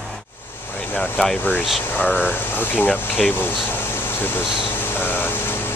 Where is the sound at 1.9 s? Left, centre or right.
Left.